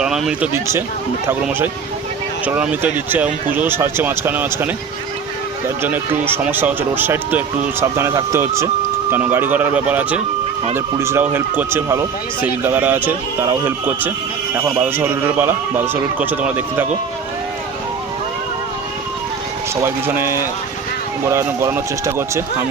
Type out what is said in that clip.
চরণামৃত দিচ্ছে ঠাকুরমশাই, চরণামৃত দিচ্ছে এবং পুজোও সারছে মাঝখানে মাঝখানে। তার জন্য একটু সমস্যা হচ্ছে, রোড সাইড তো একটু সাবধানে থাকতে হচ্ছে, কেন গাড়ি ঘোড়ার ব্যাপার আছে। আমাদের পুলিশরাও হেল্প করছে ভালো, সিভিক দাদারা আছে তারাও হেল্প করছে। এখন বাতাসা রুটের পালা, বাতাসা রুট করছে, তোমরা দেখতে থাকো। সবাই পিছনে গড়ানোর চেষ্টা করছে। আমি।